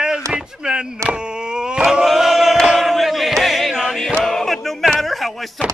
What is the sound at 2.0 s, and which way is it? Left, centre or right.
Choir, centre.